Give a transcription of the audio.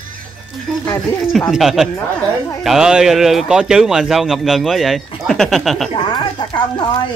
Ai biết làm giùm nó. Trời ơi, có chứ mà sao ngập ngừng quá vậy? Dạ, ta công thôi.